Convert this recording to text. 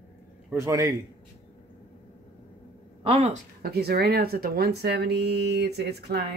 Where's 180? Almost. Okay, so right now it's at the 170. It's climbing.